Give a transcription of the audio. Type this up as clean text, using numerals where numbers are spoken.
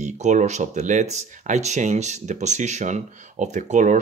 Colors of the LEDs, I change the position of the colors.